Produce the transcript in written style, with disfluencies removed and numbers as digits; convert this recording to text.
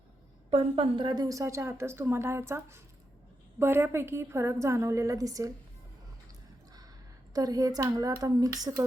पण 15 दिवसाच्या आतच तुम्हाला याचा बऱ्यापैकी फरक जाणवलेला दिसेल. तर हे चांगलं आता मिक्स करून.